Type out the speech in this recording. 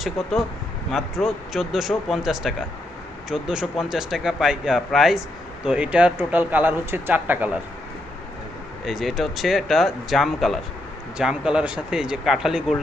কত? মাত্র 1450 টাকা, 1450 টাকা প্রাইস। তো এটা টোটাল কালার হচ্ছে চারটা কালার। এই যে এটা হচ্ছে একটা জাম কালার, জাম কালারের সাথে এই যে কাঠালি গোল্ড।